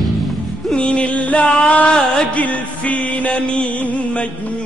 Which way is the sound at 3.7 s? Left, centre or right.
Left.